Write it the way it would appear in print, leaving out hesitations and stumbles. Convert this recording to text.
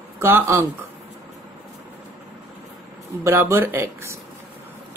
का अंक बराबर x।